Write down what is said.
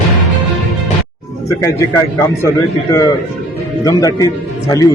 काय जे काय काम चालू आहे तिथं दमदाटी झाली.